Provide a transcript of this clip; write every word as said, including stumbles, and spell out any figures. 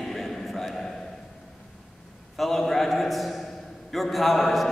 Random Friday. Fellow graduates, your power is